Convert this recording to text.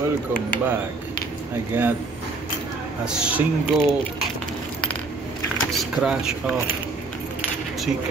Welcome back. I got a single scratch off ticket.